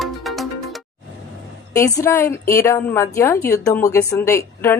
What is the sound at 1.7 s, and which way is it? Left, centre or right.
Speech, centre.